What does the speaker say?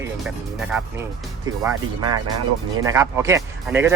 เองแบบนี้นะครับนี่ถือว่าดีมากนะระบบนี้นะครับโอเค อันนี้ก็จะ